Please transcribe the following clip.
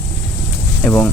এবং।